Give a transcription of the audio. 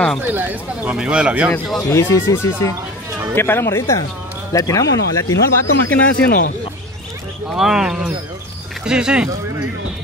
Tu amigo del avión. Sí. ¿Qué para la morrita? ¿Le atinamos o no? ¿Le atinó al vato más que nada, sí o no? Ah, sí.